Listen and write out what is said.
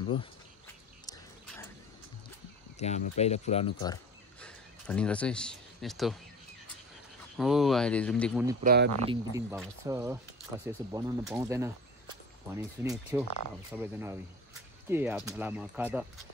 हाम्रो त्यहाँ हाम्रो पहिला पुरानो घर भन्ने रहेछ यस्तो हो। अहिले रुम्तेक पनि पुरा बिल्डिङ बिल्डिङ भएको छ, कसै यसो बनाउनु पाउँदैन भन्ने सुनेको थियो। अब सबैजना अब के आफ्नो लामा खाँदा।